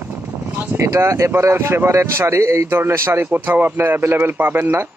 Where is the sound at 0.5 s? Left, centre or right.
Right.